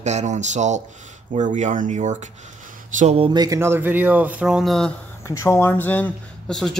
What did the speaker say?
Battling salt where we are in New York. So we'll make another video of throwing the control arms in. This was